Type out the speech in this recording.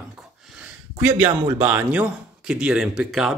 Qui abbiamo il bagno, che dire, impeccabile.